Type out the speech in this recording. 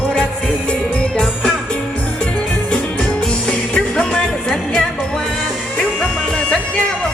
รักสีดำอ่ะ ลืมคำมันสัญญาบอกว่าลืมคำมันสัญญาว่า